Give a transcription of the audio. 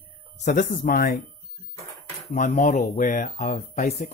So this is my model where I've basically